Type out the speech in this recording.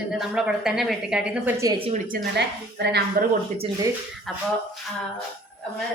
നമ്മളിവിടെ തന്നെ വെട്ടിക്കാട്ടിൽ നിന്ന് ഇപ്പോൾ ഒരു ചേച്ചി വിളിച്ചിന്നലെ ഇവരെ നമ്പർ കൊടുത്തിട്ടുണ്ട്. അപ്പോൾ നമ്മൾ.